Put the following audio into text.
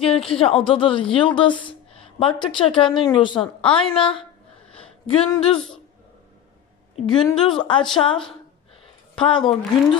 Gerekirken odadır yıldız. Baktıkça kendini gösteren ayna. Gündüz açar. Pardon, gündüz.